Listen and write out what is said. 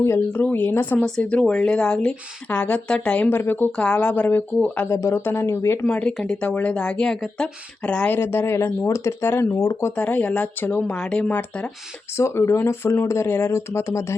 ಎಲ್ಲರೂ ಏನೋ ಸಮಸ್ಯೆ ಇದ್ದರೂ ಒಳ್ಳೇದಾಗಲಿ, ಆಗತ್ತೆ. ಟೈಮ್ ಬರಬೇಕು, ಕಾಲ ಬರಬೇಕು, ಅದು ಬರೋ ತನಕ ನೀವು ವೇಟ್ ಮಾಡಿರಿ, ಖಂಡಿತ ಒಳ್ಳೇದಾಗೇ ಆಗತ್ತೆ. ರಾಯರಿದ್ದಾರೆ, ಎಲ್ಲ ನೋಡ್ತಿರ್ತಾರೆ, ನೋಡ್ಕೋತಾರೆ, ಎಲ್ಲ ಚಲೋ ಮಾಡೇ ಮಾಡ್ತಾರೆ. ಸೊ ವಿಡಿಯೋನ ಫುಲ್ ನೋಡಿದಾರೆ ಎಲ್ಲರೂ ತುಂಬ ತುಂಬ.